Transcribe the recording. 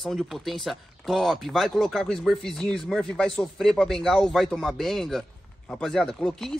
De potência top, vai colocar com o Smurfzinho, o Smurf vai sofrer pra bengar ou vai tomar benga. Rapaziada, coloquei.